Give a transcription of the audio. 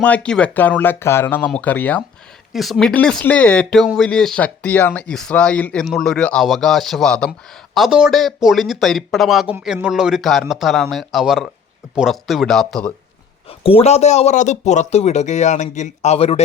മാക്കി വെക്കാനുള്ള കാരണം നമുക്കറിയാം. മിഡിൽ ഈസ്റ്റിലെ ഏറ്റവും വലിയ ശക്തിയാണ് ഇസ്രായേൽ എന്നുള്ളൊരു അവകാശവാദം അതോടെ പൊളിഞ്ഞ് തരിപ്പണമാകും എന്നുള്ള ഒരു കാരണത്താലാണ് അവർ പുറത്ത് വിടാത്തത്. കൂടാതെ അവർ അത് പുറത്ത് വിടുകയാണെങ്കിൽ അവരുടെ